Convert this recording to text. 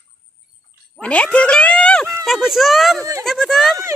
อันนี้ถึงแล้วท่านผู้ชมท่านผู้ชม